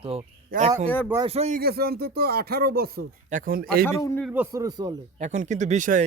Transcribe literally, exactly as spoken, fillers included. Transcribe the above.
তো এখন এর বয়স হয়ে গেছে অন্তত আঠারো বছর, এখন এই আঠারো উনিশ বছরে চলে। এখন কিন্তু বিষয়।